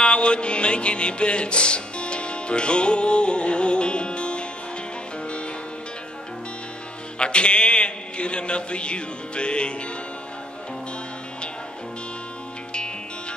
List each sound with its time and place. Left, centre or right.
0.0 s music: left
7.2 s a man's voice: left